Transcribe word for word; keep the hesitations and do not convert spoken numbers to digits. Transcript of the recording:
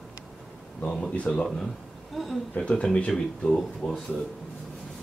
Normal is a lot, no? Mm-mm. Rectal temperature we took was uh,